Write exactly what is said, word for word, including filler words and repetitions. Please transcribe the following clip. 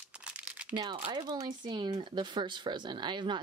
Now, I have only seen the first Frozen. I have not